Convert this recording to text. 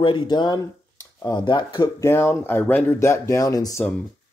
Already done. That cooked down. I rendered that down in some